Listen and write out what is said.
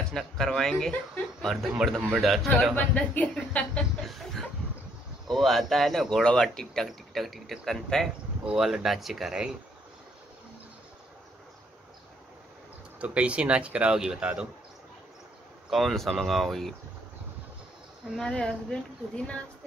करवाएंगे और धम्बड़ धम्बड़ डांस करवाएंगे। वो आता है ना घोड़ा टिक टक टिक टक टिक टक करता है, वो वाला डांस कराएगी। तो कैसी नाच कराओगी बता दो, कौन सा मंगाओगी? हमारे हस्बैंड खुद ही नाचते।